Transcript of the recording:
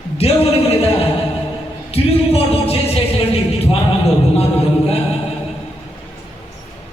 దేవుని మీద తిరుగుబాటు చేసేటువంటి ధోరణిలో ఉన్నారు కనుక.